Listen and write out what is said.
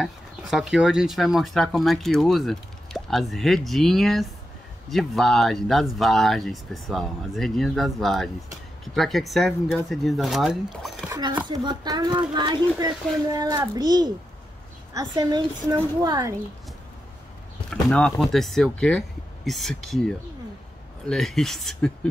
Só que hoje a gente vai mostrar como é que usa as redinhas de vagem, das vagens, pessoal. As redinhas das vagens. Que pra que serve, Miguel, as redinhas da vagem? Pra você botar na vagem pra quando ela abrir, as sementes não voarem. Não aconteceu o quê? Isso aqui, ó. Olha isso.